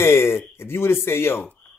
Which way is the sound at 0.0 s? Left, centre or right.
Left.